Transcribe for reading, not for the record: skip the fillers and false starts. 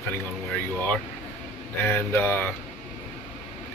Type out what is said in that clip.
Depending on where you are. And